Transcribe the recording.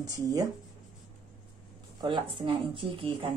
Inci ya. Kolak setengah inci kiri kanan.